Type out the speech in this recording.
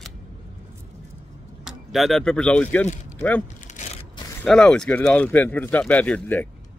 Dot Dot Pepper's always good. Well, not always good. It all depends, but it's not bad here today.